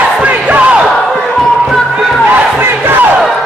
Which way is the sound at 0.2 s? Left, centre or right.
Right.